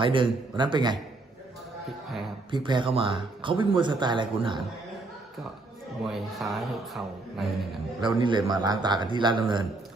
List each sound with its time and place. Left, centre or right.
0.0 s speech: centre
2.5 s speech: centre
6.1 s a man's voice: centre
8.0 s speech: centre